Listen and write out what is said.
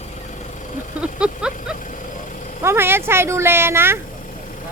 มอบให้แอดชัยดูแลนะ